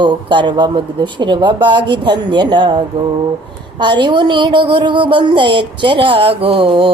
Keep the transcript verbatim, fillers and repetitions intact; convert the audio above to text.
Curve ಮುಗಿದು ಶಿರುವ ಬಾಗಿ ಧನ್ಯನಾಗೋ. ಅರಿವು ನೀಡು ಗುರುವು ಬಂದ ಎಚ್ಚರಾಗೋ.